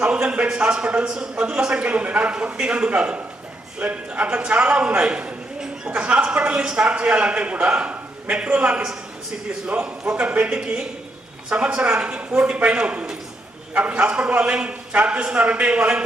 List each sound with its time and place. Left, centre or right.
0.0 s a man's voice: centre